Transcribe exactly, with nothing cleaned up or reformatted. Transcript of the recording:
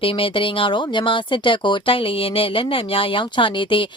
ပေးမယ့်သတင်းကတော့မြန်မာစစ်တပ်ကိုတိုက်လေယာဉ်နဲ့လက်နက်များရောင်းချနေသည့်။